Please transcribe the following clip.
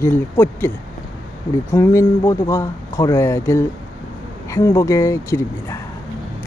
길, 꽃길, 우리 국민 모두가 걸어야 될 행복의 길입니다.